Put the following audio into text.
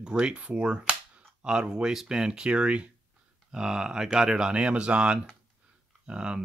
Great for out of waistband carry. I got it on Amazon.